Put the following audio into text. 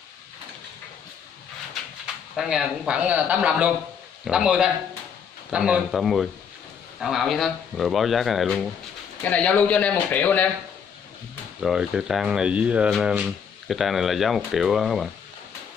Tán ngang cũng khoảng 85 luôn. 80 thôi. 80. 80. Hạo hạo vậy thôi. Rồi báo giá cái này luôn. Cái này giao lưu cho anh em 1 triệu anh em. Rồi cái trang này với cái trang này là giá 1 triệu đó các bạn.